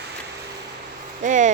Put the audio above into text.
네.